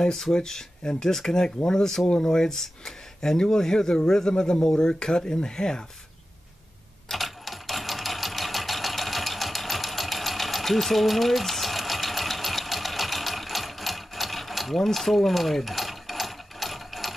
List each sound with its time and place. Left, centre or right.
0.0 s speech: centre
7.1 s sewing machine: centre